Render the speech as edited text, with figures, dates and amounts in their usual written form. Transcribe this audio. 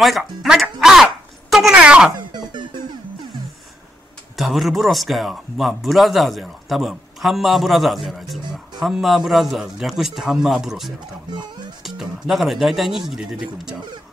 前か、お前か、ああ、飛ぶなよ。ダブルブロスかよ。まあ、ブラザーズやろ。多分、ハンマーブラザーズやろ、あいつらな。ハンマーブラザーズ、略してハンマーブロスやろ、多分な。きっとな。だから大体2匹で出てくるんちゃう。